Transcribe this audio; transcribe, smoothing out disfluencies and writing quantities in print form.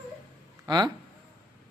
हां.